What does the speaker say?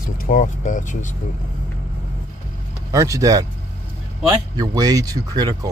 Some cloth patches, but aren't you, Dad? What? You're way too critical.